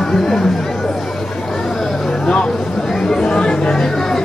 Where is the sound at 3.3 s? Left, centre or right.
Left.